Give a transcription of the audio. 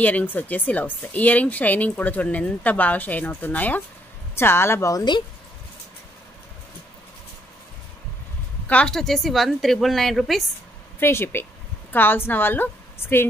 Ear rings వచ్చేసి ఇలా వస్తాయి. Ear rings shining కూడా చూడండి ఎంత బాగా షైన్ అవుతున్నాయో, చాలా బాగుంది. కాస్ట్ వచ్చేసి 1999 rupees, free shipping. కావాల్సిన వాళ్ళు స్క్రీన్.